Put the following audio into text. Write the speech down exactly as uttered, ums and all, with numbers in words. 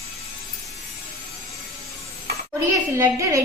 பொரியரிசி laddu.